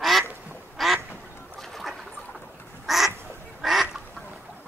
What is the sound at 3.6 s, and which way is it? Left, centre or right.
Duck, centre.